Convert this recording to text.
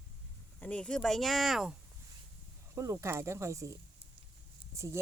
อันนี้คือใบยาว คุณลูกค้าจังค่อยสิ